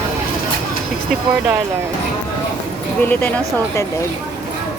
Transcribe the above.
$64. Bili tayo ng salted egg.